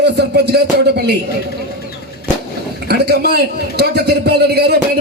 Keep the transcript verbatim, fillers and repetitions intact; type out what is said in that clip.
సర్పంచ్ గారు చౌటపల్లి. అడకమ్మ తోట తిరుపాలరెడ్డి గారు.